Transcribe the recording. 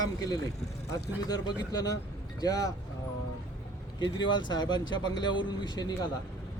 काम केलेलं आहे. आज तुम्ही जर बघितलं ना, ज्या केजरीवाल साहेबांच्या बंगल्यावरून विषय निघाला.